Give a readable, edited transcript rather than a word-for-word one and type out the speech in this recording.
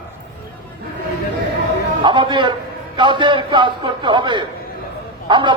আমাদের কাজের কাজ করতে হবে। আমরা।